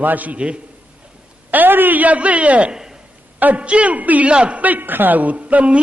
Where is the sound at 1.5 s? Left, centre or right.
Right.